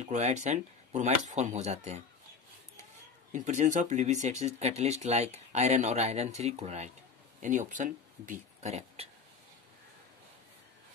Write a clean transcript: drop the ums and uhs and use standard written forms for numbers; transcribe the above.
Chlorides and bromides form हो जाते हैं in presence of Lewis acid catalyst like iron और iron 3 chloride, यानी option B correct.